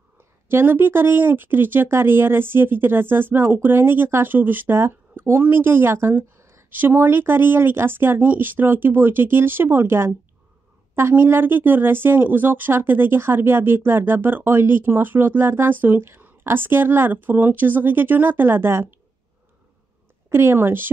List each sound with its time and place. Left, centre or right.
0.5 s speech: right
6.7 s speech: right
20.2 s speech: right